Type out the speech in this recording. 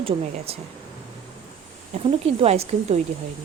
জমে গেছে, এখনও কিন্তু আইসক্রিম তৈরি হয়নি।